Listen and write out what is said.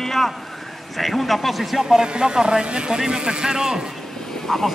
Segunda posición para el piloto Reinier Toribio, tercero. Vamos.